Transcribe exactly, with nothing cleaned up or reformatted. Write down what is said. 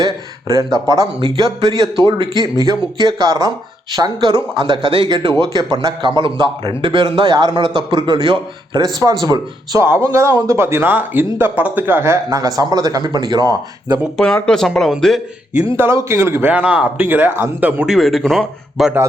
இந்த படம் மிகப்பெரிய தோல்விக்கு மிக முக்கிய காரணம் சங்கரும் அந்த கதையை கேட்டு ஓகே பண்ண கமலும் தான். ரெண்டு பேரும் தான் யார் மேலே தப்பு இருக்கோ இல்லையோ ரெஸ்பான்சிபிள். ஸோ அவங்க தான் வந்து பார்த்தீங்கன்னா இந்த படத்துக்காக நாங்கள் சம்பளத்தை கம்மி பண்ணிக்கிறோம், இந்த முப்பது நாட்கள் சம்பளம் வந்து இந்த அளவுக்கு எங்களுக்கு வேணாம் அப்படிங்கிற அந்த முடிவை எடுக்கணும். பட்.